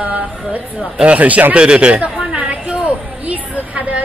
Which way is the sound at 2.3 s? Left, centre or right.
Right.